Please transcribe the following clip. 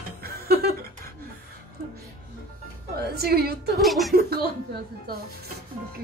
지금 유튜브 보는 것 같아요, 진짜.